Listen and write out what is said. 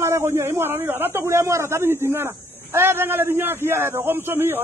Konye imwara ni ada to kule mwara tabi dingana. Dengale dinya kia do kom somi.